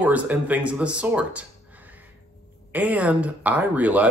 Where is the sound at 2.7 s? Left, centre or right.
Centre.